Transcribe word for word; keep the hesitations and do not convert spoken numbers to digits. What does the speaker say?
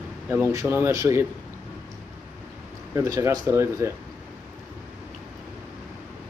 এবং সুনামের সহিত এদেশে কাজ করা যাইতেছে।